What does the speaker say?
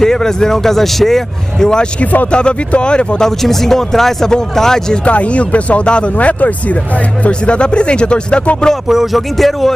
Cheia, Brasileirão casa cheia. Eu acho que faltava a vitória, faltava o time se encontrar, essa vontade, o carrinho que o pessoal dava, não é a torcida. A torcida tá presente, a torcida cobrou, apoiou o jogo inteiro hoje.